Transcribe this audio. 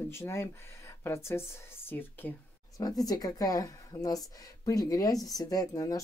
Начинаем процесс стирки. Смотрите, какая у нас пыль, грязь оседает на нашем.